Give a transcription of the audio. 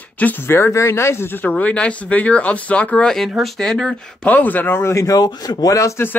Just very, very nice. It's just a really nice figure of Sakura in her standard pose. I don't really know what else to say.